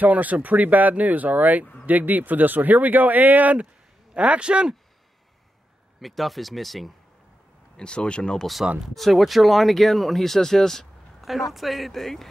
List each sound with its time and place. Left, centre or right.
0.0 s speech: right
5.9 s speech: centre
7.7 s speech: centre
8.8 s speech: centre
11.1 s a sound: centre
11.5 s speech: centre